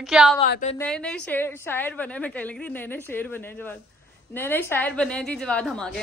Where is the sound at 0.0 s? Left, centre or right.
Centre.